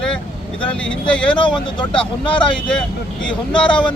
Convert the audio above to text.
ಇದರಲ್ಲಿ ಹಿಂದೆ ಏನೋ ಒಂದು ದೊಡ್ಡ ಹುನ್ನಾರ ಇದೆ. ಈ ಹುನ್ನಾರವನ್ನು.